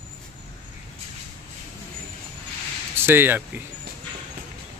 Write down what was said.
সেই আর কি।